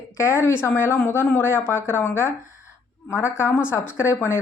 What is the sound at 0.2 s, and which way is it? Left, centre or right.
A woman's voice, left.